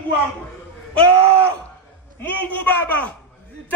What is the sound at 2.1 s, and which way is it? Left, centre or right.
Speech, left.